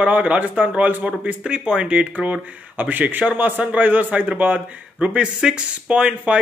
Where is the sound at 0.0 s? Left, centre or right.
Right.